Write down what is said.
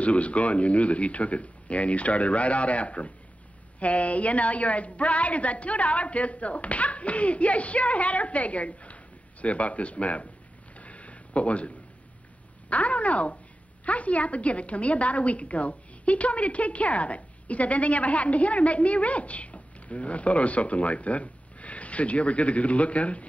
As it was gone, you knew that he took it. Yeah, and you started right out after him. Hey, you know, you're as bright as a $2 pistol. You sure had her figured. Say about this map. What was it? I don't know. Hassayampa gave it to me about a week ago. He told me to take care of it. He said if anything ever happened to him, it'd make me rich. Yeah, I thought it was something like that. Did you ever get a good look at it?